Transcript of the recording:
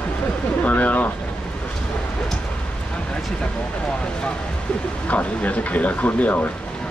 按呢咯。 75块。靠，你娘这起来困了的。